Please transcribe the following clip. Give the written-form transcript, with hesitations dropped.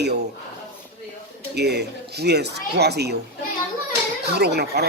예, 구하세요. 구로 그냥 바로.